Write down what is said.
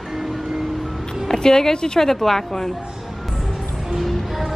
I feel like I should try the black one.